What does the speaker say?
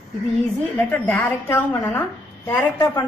இது ஈஸி. இல்லாட்டா டைரெக்டாகவும் பண்ணலாம். டைரெக்டாக.